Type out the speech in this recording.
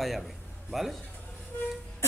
Llave, ¿vale?